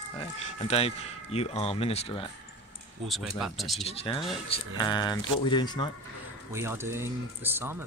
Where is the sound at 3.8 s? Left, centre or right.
Centre.